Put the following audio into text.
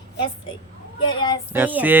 S S.